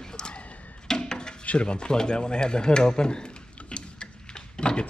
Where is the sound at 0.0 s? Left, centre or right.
Centre.